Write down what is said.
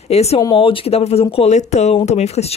Esse é um molde que dá pra fazer um coletão, também fica.